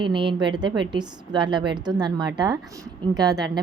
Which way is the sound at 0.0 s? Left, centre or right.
Centre.